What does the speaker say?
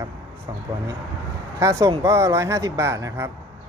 สองตัวนี้ ค่าส่งก็150 บาทนะครับ